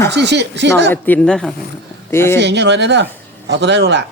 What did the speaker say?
เอาชี้ชี้ชี้ น้องไอตินเด้อค่ะตี เอาชี้อย่างเงี้ยหน่อยเด้อเอาตัวได้ดูล่ะ